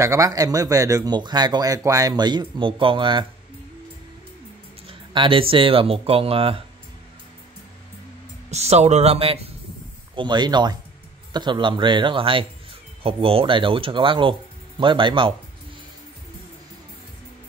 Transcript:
Chào các bác, em mới về được hai con EQI Mỹ, một con ADC và một con Solderamen của Mỹ nồi, tích hợp làm rề rất là hay, hộp gỗ đầy đủ cho các bác luôn, mới 7 màu.